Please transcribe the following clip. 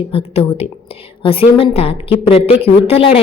भक्त होते. असे म्हणतात की प्रत्येक युद्ध लढाई.